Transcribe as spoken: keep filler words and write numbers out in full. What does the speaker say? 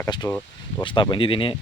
ಸಾಕಷ್ಟು ತೋರಿಸ್ತಾ ಬಂದಿದ್ದೀನಿ.